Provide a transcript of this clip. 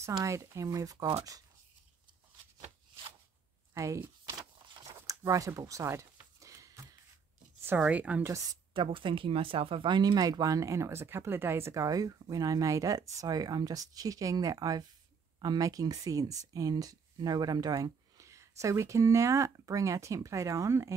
Side, and we've got a writeable side. Sorry, I'm just double thinking myself. I've only made one and it was a couple of days ago when I made it, so I'm just checking that I'm making sense and know what I'm doing. So we can now bring our template on.